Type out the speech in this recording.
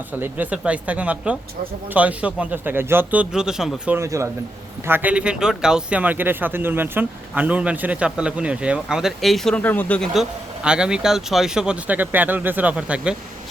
আসলে এই ড্রেসের প্রাইস থাকবে মাত্র 650 টাকা। যত দ্রুত সম্ভব শোরুমে চলে আসবেন। ঢাকা এলিফেন্ট রোড, গাউসিয়া মার্কেটের সাথে নূর ম্যানশন, আর নূর ম্যানশনের চারতলা পূর্ণিমা। এবং আমাদের এই শোরুমটার মধ্যেও কিন্তু আগামীকাল 650 টাকা প্যাটেল ড্রেসের অফার থাকবে।